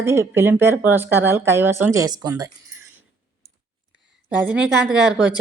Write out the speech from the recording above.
Filmfare పురస్కారాలు కైవసం చేసుకుంది. రజనీకాంత్ గారికి వచ్చిన.